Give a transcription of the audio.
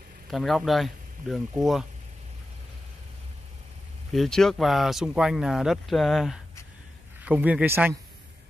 Căn góc đây, đường cua. Phía trước và xung quanh là đất công viên cây xanh.